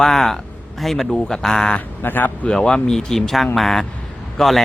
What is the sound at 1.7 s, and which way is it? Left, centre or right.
Speech, left.